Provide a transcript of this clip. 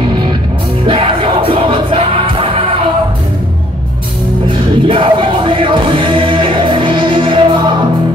There's gonna come a time you're gonna be a winner.